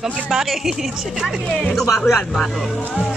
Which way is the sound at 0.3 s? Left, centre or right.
Centre.